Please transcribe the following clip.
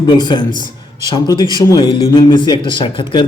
Football fans, সাম্প্রতিক সময়ে Lionel Messi একটা সাক্ষাৎকার।